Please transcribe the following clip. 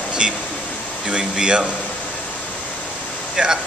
Keep doing VO? Yeah.